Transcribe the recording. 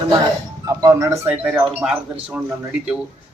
ಅಪ್ಪ ಅವ್ರು ನಡೆಸ್ತಾ ಇದ್ದಾರೆ, ಅವ್ರ ಮಾರ್ಗದರ್ಶನವನ್ನು ನಾವು ನಡಿತೇವೆ.